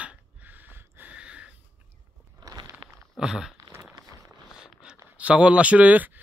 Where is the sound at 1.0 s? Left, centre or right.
Right.